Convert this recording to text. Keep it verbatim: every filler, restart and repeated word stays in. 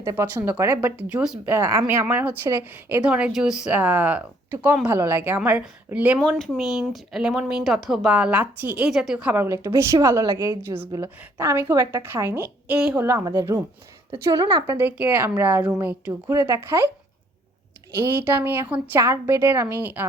খেতে পছন্দ করে, বাট জুস আমি আমার হচ্ছে এই ধরনের জুস একটু কম ভালো লাগে। আমার lemon mint lemon mint অথবা লাচ্ছি এই জাতীয় খাবারগুলো একটু বেশি ভালো লাগে, এই জুসগুলো। তা আমি খুব একটা খাইনি। এই হলো আমাদের রুম। তো চলুন আপনাদেরকে আমরা রুমে একটু ঘুরে দেখাই। এইটা আমি এখন চার বেডের আমি।